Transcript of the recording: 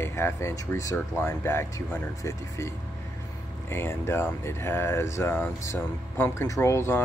Half-inch recirc line back 250 feet. And it has some pump controls on